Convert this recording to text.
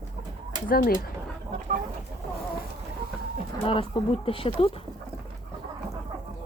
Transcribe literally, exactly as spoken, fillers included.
За них. Зараз побудьте ще тут.